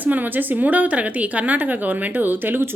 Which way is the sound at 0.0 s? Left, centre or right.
Right.